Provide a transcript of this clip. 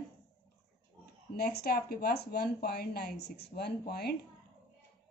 Next है आपके पास 1.96, 1.